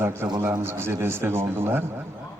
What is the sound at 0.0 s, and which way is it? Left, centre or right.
A man's voice, right.